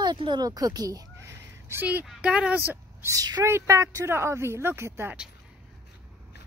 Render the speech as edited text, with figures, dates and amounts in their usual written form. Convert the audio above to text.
Little cookie. She got us straight back to the RV. Look at that.